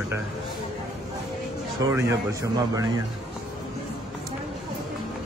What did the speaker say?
ہے۔ سوہنیاں پرچھماں بنیاں۔